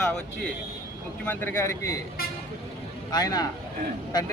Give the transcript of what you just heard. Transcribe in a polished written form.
వచ్చి ముఖ్యమంత్రి గారికి ఆయన తండ్రి.